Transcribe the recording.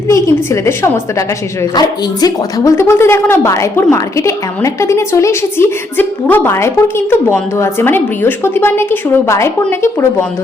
দিতেই কিন্তু ছেলেদের সমস্ত টাকা শেষ হয়ে যায়। আর এই যে কথা বলতে বলতে দেখো না, বারুইপুর মার্কেটে এমন একটা দিনে চলে এসেছি যে পুরো বারুইপুর কিন্তু বন্ধ আছে, মানে বৃহস্পতিবার নাকি পুরো বারুইপুর নাকি পুরো বন্ধ।